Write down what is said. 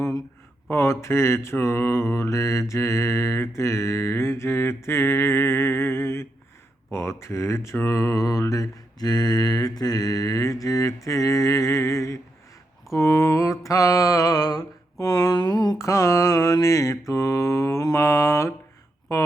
পথে চলে যেতে যেতে, পথে চলে যেতে যেতে, কোথা কোনখানে তোমার।